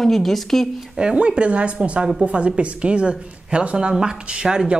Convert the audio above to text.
Onde diz que uma empresa responsável por fazer pesquisa relacionada ao market share de